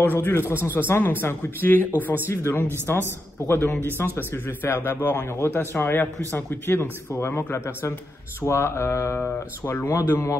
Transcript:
Aujourd'hui, le 360, donc c'est un coup de pied offensif de longue distance. Pourquoi de longue distance? Parce que je vais faire d'abord une rotation arrière plus un coup de pied. Donc il faut vraiment que la personne soit loin de moi.